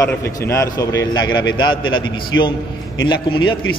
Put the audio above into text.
A reflexionar sobre la gravedad de la división en la comunidad cristiana.